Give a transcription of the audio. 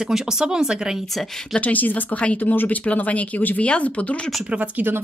Jakąś osobą z zagranicy. Dla części z Was, kochani, to może być planowanie jakiegoś wyjazdu, podróży, przeprowadzki do nowego